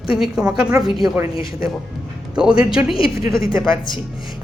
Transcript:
তোমাকে আমরা ভিডিও করে নিয়ে এসে দেবো। তো ওদের জন্যই এই ভিডিওটা দিতে পারছি।